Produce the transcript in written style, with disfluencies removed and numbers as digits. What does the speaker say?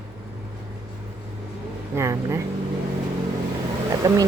งามนะ แล้วก็มี